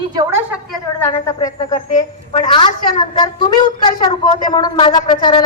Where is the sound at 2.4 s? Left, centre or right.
Centre.